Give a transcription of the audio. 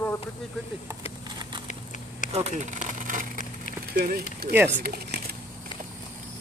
Quickly, quickly. Okay. Benny? Yes.